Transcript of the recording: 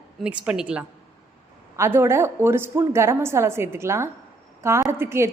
Mix பண்ணிக்கலாம். அதோட ஒரு ஸ்பூன் கரம் மசாலா சேர்த்துக்கலாம். காரத்துக்கு.